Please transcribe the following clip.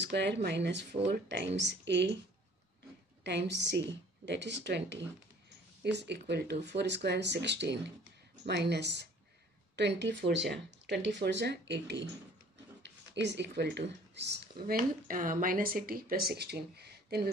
Square minus 4 times a times c, that is 20, is equal to 4 square 16 minus 24 ja 24 ja 80 is equal to, when minus 80 plus 16, then we